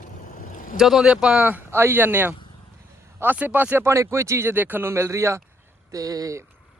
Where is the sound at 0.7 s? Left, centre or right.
Centre.